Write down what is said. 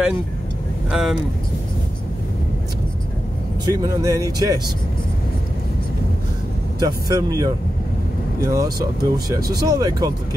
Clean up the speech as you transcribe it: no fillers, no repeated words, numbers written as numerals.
Getting treatment on the NHS to affirm your, you know, that sort of bullshit. So it's all a bit complicated.